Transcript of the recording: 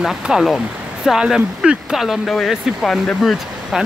A column. So all them big column the way you see on the bridge and.